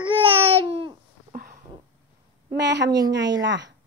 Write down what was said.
แม่ทำยังไงล่ะ?